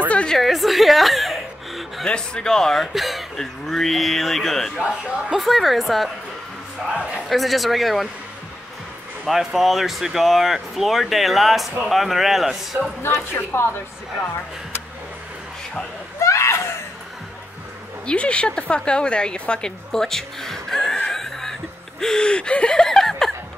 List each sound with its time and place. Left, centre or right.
0.3 s speech: centre
2.0 s speech: centre
4.7 s speech: centre
6.9 s speech: centre
7.2 s speech: centre
9.2 s speech: centre
13.0 s speech: left
16.2 s a sound: left
18.0 s a woman's voice: centre
22.0 s a sound: centre